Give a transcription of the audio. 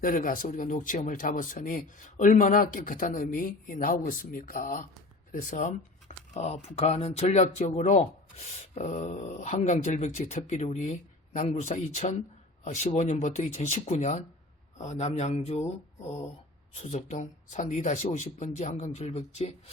내려가서 우리가 녹취음을 잡았으니 얼마나 깨끗한 음이 나오겠습니까? 그래서 북한은 전략적으로 한강 절벽지, 특별히 우리 남굴산 2015년부터 2019년 남양주 수석동 산 2-50번지 한강 절벽지.